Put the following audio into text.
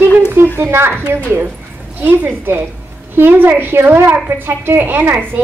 Chicken soup did not heal you. Jesus did. He is our healer, our protector, and our savior.